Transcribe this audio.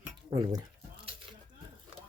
Boleh, boleh.